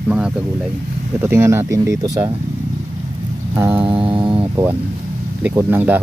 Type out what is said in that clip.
Mga kagulay. Ito tingnan natin dito sa kuwan, likod ng dahon.